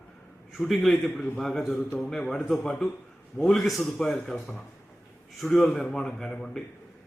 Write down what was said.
షూటింగ్లు అయితే ఇప్పుడు బాగా జరుగుతూ ఉన్నాయి. వాటితో పాటు మౌలిక సదుపాయాల కల్పన, స్టూడియోల నిర్మాణం కానివ్వండి,